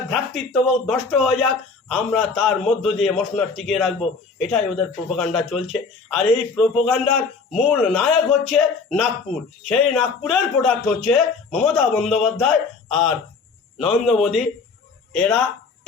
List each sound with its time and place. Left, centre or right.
0.1 s a man's voice: centre
13.7 s a man's voice: centre